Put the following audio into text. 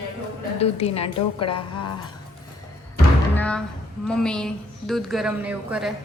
દૂધીના ઢોકળા, હા. અને મમ્મી દૂધ ગરમ ને એવું કરે.